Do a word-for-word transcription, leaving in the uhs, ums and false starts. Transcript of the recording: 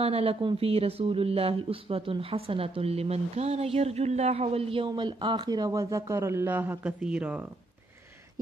लकुम फ़ी रसूलिल्लाहि उस्वतुन हसनतुन लिमन कान यरजुल्लाह वल यौमल आखिर व ज़करल्लाह कसीरा।